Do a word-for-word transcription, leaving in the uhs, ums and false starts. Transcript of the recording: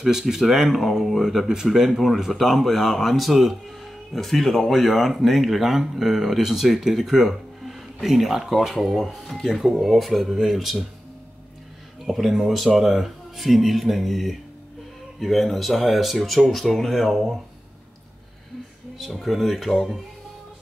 Der bliver skiftet vand, og der bliver fyldt vand på, når det fordamper. Jeg har renset filteret over i hjørnet den enkelte gang, og det er sådan set det, det kører egentlig ret godt herovre. Det giver en god overfladebevægelse. Og på den måde så er der fin iltning i, i vandet. Så har jeg C O to stående herovre, som kører ned i klokken.